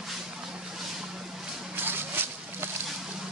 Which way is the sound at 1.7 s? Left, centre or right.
Right.